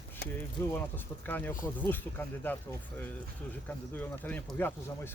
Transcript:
Przybyło na to spotkanie około 200 kandydatów, którzy kandydują na terenie powiatu zamojskiego.